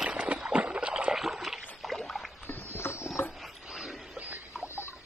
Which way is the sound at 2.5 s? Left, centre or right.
Left.